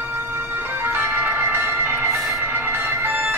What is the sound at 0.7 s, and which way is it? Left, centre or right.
Music, right.